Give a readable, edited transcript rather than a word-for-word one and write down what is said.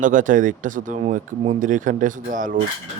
অন্ধকার চারিদিকটা, শুধু মন্দিরের এখানটায় শুধু আলো।